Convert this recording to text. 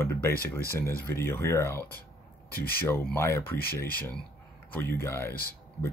To basically send this video here out to show my appreciation for you guys.